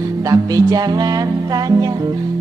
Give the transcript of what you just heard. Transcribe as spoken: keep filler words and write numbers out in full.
Tapi jangan tanya.